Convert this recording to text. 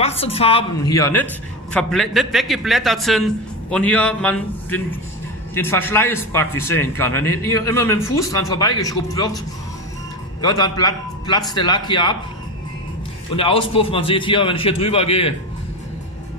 Schwarzen Farben hier nicht weggeblättert sind und hier man den Verschleiß praktisch sehen kann. Wenn hier immer mit dem Fuß dran vorbeigeschrubbt wird, ja, dann platzt der Lack hier ab. Und der Auspuff, man sieht hier, wenn ich hier drüber gehe,